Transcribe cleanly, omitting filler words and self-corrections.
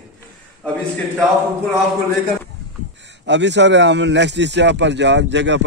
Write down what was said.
अभी इसके टॉप ऊपर आपको लेकर अभी सर हम नेक्स्ट इस जगह पर।